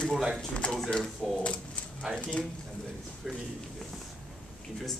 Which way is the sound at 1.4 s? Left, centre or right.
Left.